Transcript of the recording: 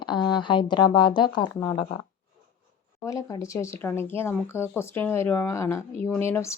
ഹൈദരാബാദ്, കർണാടക. അതുപോലെ പഠിച്ചു വെച്ചിട്ടുണ്ടെങ്കിൽ നമുക്ക് ക്വസ്റ്റ്യൻ വരുവാണ്, യൂണിയൻ ഓഫ്.